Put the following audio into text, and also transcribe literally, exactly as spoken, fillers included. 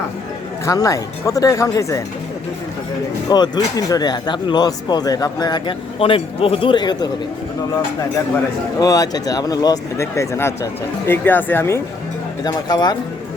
খান নাই? কত টাকা খান খেয়েছেন? ও দুই তিনশো টাকা। তা আপনি লস পাওয়া যায়, আপনার আগে অনেক বহু দূর এগোতে হবে। কোনো লস নাই, দেখবার। ও আচ্ছা আচ্ছা, আপনার লস দেখতে চাইছেন। আচ্ছা আচ্ছা, এক দিয়ে আছে আমি, এটা আমার খাবার।